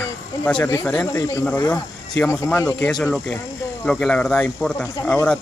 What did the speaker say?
Va a ser diferente y primero Dios, sigamos sumando, que eso es lo que la verdad importa. Ahora.